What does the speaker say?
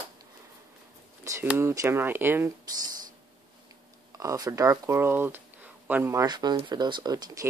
2 Gemini Imps for Dark World, 1 Marshmallon for those OTK